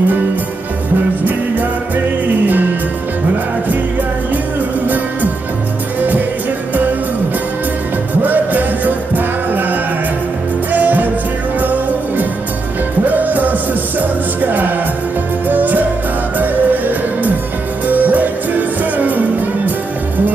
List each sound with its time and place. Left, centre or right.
4.8 s music: right
8.2 s music: right